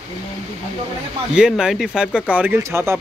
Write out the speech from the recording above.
ये 95 का कारगिल छाता।